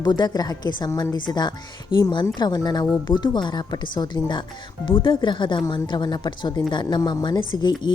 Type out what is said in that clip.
ಬುಧ ಗ್ರಹಕ್ಕೆ ಸಂಬಂಧಿಸಿದ ಈ ಮಂತ್ರವನ್ನು ನಾವು ಬುಧವಾರ ಪಠಿಸೋದ್ರಿಂದ, ಬುಧ ಗ್ರಹದ ಮಂತ್ರವನ್ನು ಪಠಿಸೋದ್ರಿಂದ ನಮ್ಮ ಮನಸ್ಸಿಗೆ.